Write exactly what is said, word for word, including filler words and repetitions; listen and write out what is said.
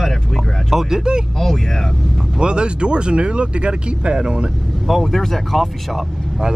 After we graduated. Oh, did they? Oh, yeah. Well, those doors are new. Look, they got a keypad on it. Oh, there's that coffee shop, by the